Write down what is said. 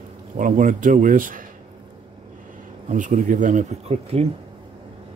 What I'm going to do is I'm just going to give them a quick clean.